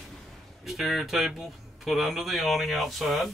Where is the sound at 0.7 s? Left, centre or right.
Centre.